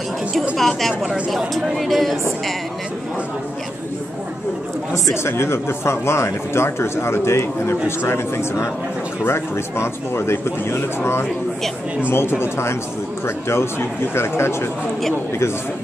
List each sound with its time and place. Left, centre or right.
0.6 s a woman's voice: centre
5.1 s speech: left